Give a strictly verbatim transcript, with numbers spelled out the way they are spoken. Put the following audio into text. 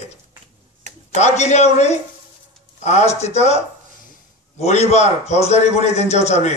का केली आम्ही? आज तिथं गोळीबार, फौजदारी गुन्हे त्यांच्यावर चालू आहेत.